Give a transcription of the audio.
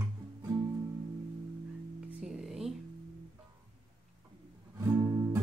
Cái gì đấy?